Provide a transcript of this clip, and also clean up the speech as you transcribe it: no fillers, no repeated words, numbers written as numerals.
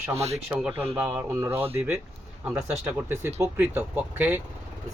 সামাজিক সংগঠন বা অন্যরাও দিবে। আমরা চেষ্টা করতেছি প্রকৃত পক্ষে।